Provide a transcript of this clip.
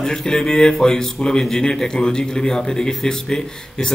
के लिए भी है, for school of engineering technology के लिए भी यहाँ पे देखिए फिक्स पे। इस।